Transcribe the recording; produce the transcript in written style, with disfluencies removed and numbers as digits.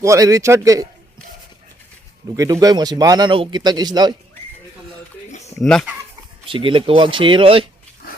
Kuha ni Richard kay dugay-dugay mga semana na wa kitang isda oy. Na. Sige lang kawag zero oy.